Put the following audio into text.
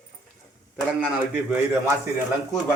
తెలంగాణ ఇటు area mass area Lankuru.